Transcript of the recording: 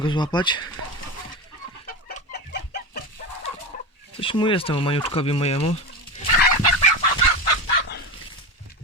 Go złapać. Coś mu jest temu maniuczkowi mojemu.